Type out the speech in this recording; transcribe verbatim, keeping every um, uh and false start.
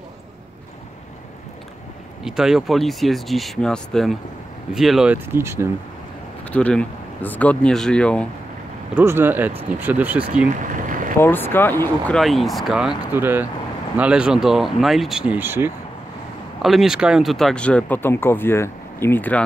Itaiopolis jest dziś miastem wieloetnicznym, w którym zgodnie żyją różne etnie, przede wszystkim polska i ukraińska, które należą do najliczniejszych, ale mieszkają tu także potomkowie imigrantów.